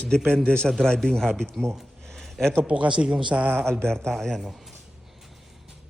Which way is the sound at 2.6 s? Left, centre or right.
Right.